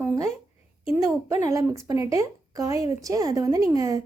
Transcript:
இந்த உப்பை நல்லா மிக்ஸ் பண்ணிவிட்டு காய வச்சு அதை வந்து நீங்கள்